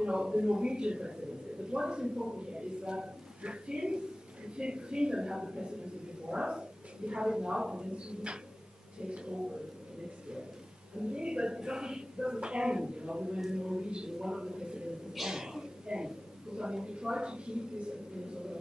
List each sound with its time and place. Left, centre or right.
0.0 s a woman's voice: right
11.1 s a woman's voice: right
15.1 s a sound: centre
16.5 s a woman's voice: centre